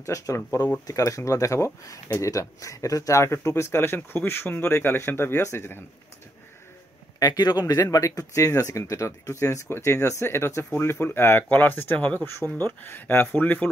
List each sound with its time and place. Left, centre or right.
0.0 s speech: left
7.2 s speech: left